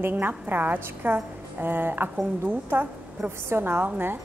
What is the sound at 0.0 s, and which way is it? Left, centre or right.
A woman's voice, right.